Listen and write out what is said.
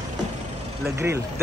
Le Grill.